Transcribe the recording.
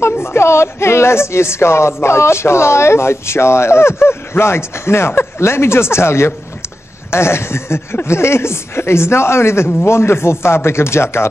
I'm scarred, Pete. Bless you, scarred, my child, my child. Right, now, let me just tell you, this is not only the wonderful fabric of jacquard,